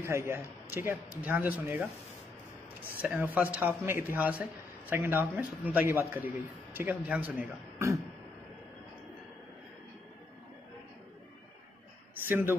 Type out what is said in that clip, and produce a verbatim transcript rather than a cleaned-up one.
दिखाया गया है, ठीक है, ध्यान से सुनिएगा। फर्स्ट हाफ में इतिहास है, सेकंड हाफ में स्वतंत्रता की बात करी गई है, ठीक है, तो ध्यान सुनिएगा। सिंधु।